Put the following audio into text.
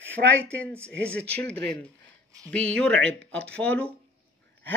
Frightens his children، بيرعب أطفاله.